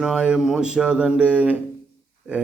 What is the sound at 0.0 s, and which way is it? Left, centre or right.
A man's voice, centre.